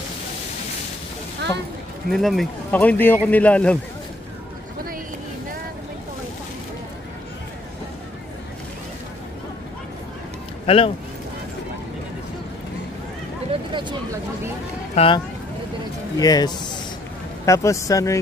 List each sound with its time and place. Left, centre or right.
2.0 s speech: centre
10.7 s speech: left
13.5 s vehicle: right
15.0 s speech: left